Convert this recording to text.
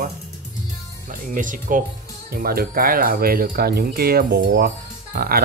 Made in Mexico. Nhưng mà được cái là về được những cái bộ.